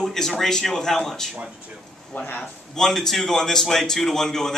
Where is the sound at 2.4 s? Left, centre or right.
Centre.